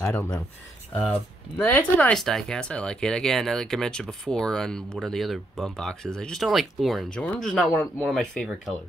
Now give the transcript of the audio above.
I don't know. It's a nice diecast. I like it. Again, like I mentioned before on one of the other unboxes, I just don't like orange. Orange is not one of my favorite colors.